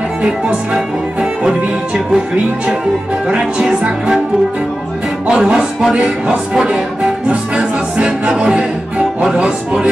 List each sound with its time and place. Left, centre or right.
0.2 s music: right
3.3 s music: right
5.3 s speech: centre